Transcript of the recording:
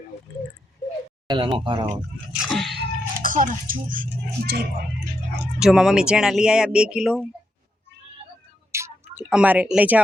પેલા નો ખારા હોય. ખરા. જો મારા મમ્મી ચણા લઈ આવ્યા 2 કિલો, અમારે લઈ જવા.